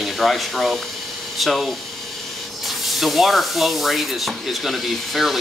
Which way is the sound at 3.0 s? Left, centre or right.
Centre.